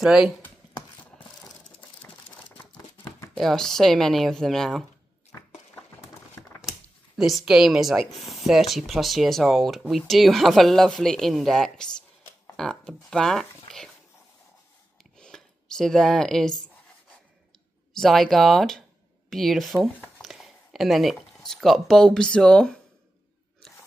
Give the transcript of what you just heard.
Three. There are so many of them now. This game is like 30 plus years old. We do have a lovely index at the back. So there is Zygarde, beautiful. And then it's got Bulbasaur.